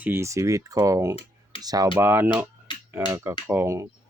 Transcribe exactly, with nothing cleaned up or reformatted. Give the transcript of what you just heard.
ถีชีวิตของชาวบ้านเนาะเอ่อก็ของ